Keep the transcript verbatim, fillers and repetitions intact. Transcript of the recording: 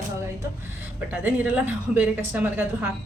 ಹಾಗಾಯಿತು. ಬಟ್ ಅದೇ ನೀರೆಲ್ಲ ನಾವು ಬೇರೆ ಕಸ್ಟಮರ್ಗಾದರೂ ಹಾಕಿ.